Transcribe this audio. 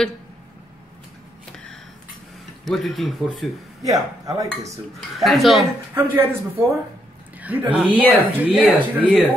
What do you think for soup? Yeah, I like this soup. Haven't you had this before? You done this before, Yes.